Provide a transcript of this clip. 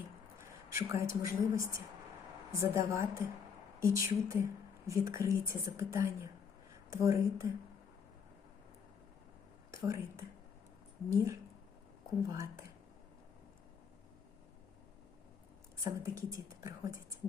Шукають можливості задавати і чути відкриті запитання, творити, творити, міркувати. Саме такі діти приходять.